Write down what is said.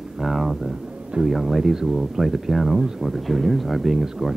Now the two young ladies who will play the pianos for the juniors are being escorted.